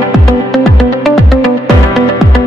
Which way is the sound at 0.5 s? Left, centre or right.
Centre.